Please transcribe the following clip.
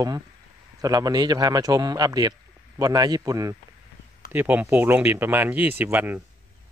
ผม สำหรับวันนี้จะพามาชมอัปเดตบอนนาญี่ปุ่น ที่ผมปลูกลงดินประมาณ 20 วัน